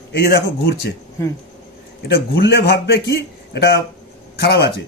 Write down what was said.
এই যে দেখো ঘুরছে, এটা ঘুরলে ভাববে কি এটা খারাপ আছে।